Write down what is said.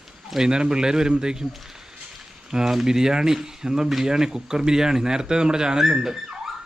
വൈകുന്നേരം പിള്ളേർ വരുമ്പോഴത്തേക്കും ബിരിയാണി, എന്നോ ബിരിയാണി, കുക്കർ ബിരിയാണി നേരത്തെ നമ്മുടെ ചാനലിലുണ്ട്.